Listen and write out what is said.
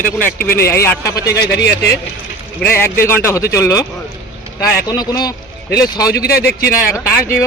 এটা কোনো অ্যাক্টিভ নেই। এই 8টা 5-এ গাড়ি দাঁড়িয়ে আছে, প্রায় 1-1.5 ঘন্টা হতে চললো, তা এখনও কোনো রেলের সহযোগিতাই দেখছি না। তার যেভাবে।